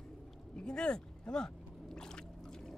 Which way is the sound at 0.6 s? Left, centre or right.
Centre.